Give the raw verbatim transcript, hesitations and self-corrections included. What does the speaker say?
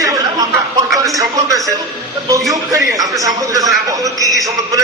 আপনি সম্পদ পেয়েছেন, আপনি সম্পদ পেয়েছেন, আপনি কি কি সম্পদ?